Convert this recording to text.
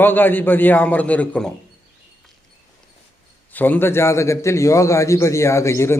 யோகாதிபதியாக அமர்ந்திருக்கணும். சொந்த ஜாதகத்தில் யோக அதிபதியாக.